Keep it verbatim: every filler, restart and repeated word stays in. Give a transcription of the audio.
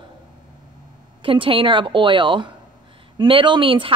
container of oil. Middle means